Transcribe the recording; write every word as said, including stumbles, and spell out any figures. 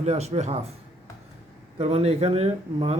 হলে আসবে হাফ। তার মানে এখানে মান।